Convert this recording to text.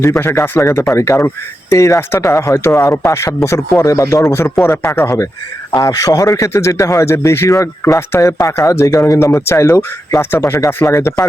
দুই পাশে গাছ লাগাতে পারি, কারণ এই রাস্তাটা হয়তো আরো 5-7 বছর পরে বা 10 বছর পরে পাকা হবে। আর শহরের ক্ষেত্রে যেটা হয় যে বেশিরভাগ রাস্তায় পাকা, যে কারণে কিন্তু আমরা চাইলেও রাস্তার পাশে গাছ লাগাইতে পারি।